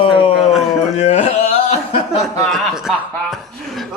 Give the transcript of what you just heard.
O nie.